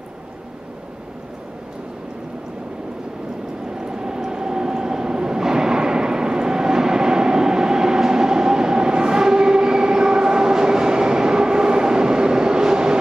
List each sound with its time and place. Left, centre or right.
3.7 s vehicle: centre